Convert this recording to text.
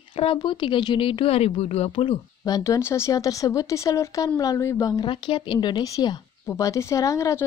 Rabu 3 Juni 2020. Bantuan sosial tersebut disalurkan melalui Bank Rakyat Indonesia. Bupati Serang Ratu